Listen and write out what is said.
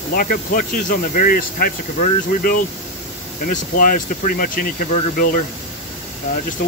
Lockup clutches on the various types of converters we build, and this applies to pretty much any converter builder. Just a